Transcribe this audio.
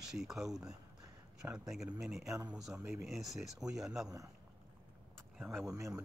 Sheep clothing. I'm trying to think of the many animals or maybe insects. Oh yeah, another one. Kind of like what me and my